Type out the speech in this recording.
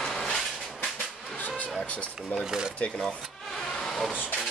Gives us access to the motherboard. I've taken off all the screws.